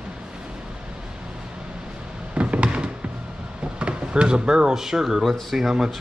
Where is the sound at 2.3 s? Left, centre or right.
Right.